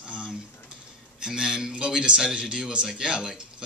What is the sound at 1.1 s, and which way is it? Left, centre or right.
Speech, right.